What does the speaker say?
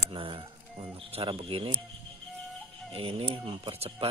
Nah, untuk cara begini ini mempercepat.